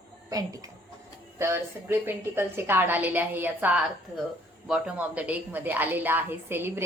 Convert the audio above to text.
Pentacle. तर सगळे पेंटिकलचे card आलेले आहे. याचा अर्थ bottom of the डेकमध्ये आलेला आहे.